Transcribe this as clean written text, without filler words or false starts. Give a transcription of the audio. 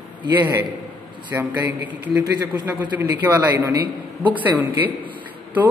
ये है, जिसे हम कहेंगे कि लिटरेचर कुछ ना कुछ तो भी लिखे वाला है इन्होंने, बुक्स है उनके। तो।